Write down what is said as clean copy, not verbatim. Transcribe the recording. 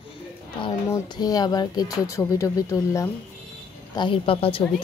তার মধ্যে আবার কিছু ছবি টবি তুললাম, তাহির পাপা ছবি।